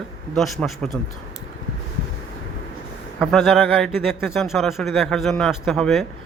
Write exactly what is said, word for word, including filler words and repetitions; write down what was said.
দশ মাস পর্যন্ত। আপনারা যারা গাড়িটি দেখতে চান, সরাসরি দেখার জন্য আসতে হবে।